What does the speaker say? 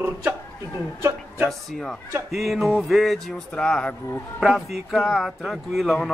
É assim, ó. E no verde uns trago pra ficar tranquilão.